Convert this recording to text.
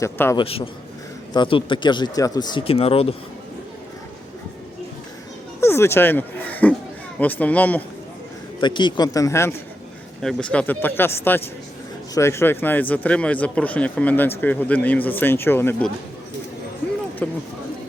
Та ви що? Та тут таке життя, тут стільки народу. Ну, звичайно, в основному такий контингент, як би сказати, така стать, що якщо їх навіть затримають за порушення комендантської години, їм за це нічого не буде. Ну, тому.